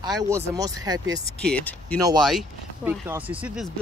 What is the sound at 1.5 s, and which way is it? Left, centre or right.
Speech, centre.